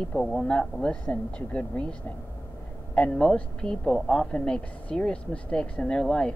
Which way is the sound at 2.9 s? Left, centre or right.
Centre.